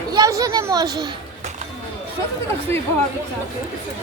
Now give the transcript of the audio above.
Я вже не можу. Що це ти так собі багато взяв?